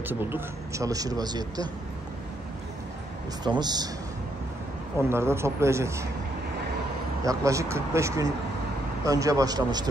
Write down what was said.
Bulduk. Çalışır vaziyette. Ustamız onları da toplayacak. Yaklaşık 45 gün önce başlamıştı.